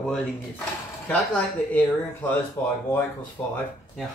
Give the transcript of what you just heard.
Wording this. Calculate the area enclosed by y equals 5. Now